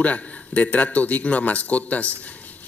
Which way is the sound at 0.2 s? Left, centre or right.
Left.